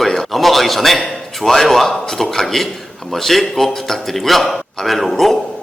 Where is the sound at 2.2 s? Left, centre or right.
Centre.